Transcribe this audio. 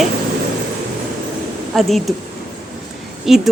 ಅದು ಇದು.